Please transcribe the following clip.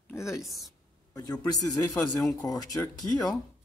Mas é isso. Aqui eu precisei fazer um corte aqui, ó.